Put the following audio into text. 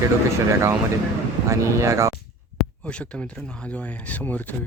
ढोकेश्वर या गावामध्ये आणि या गाव पाहू शकता मित्रांनो, हा जो आहे समोरचा.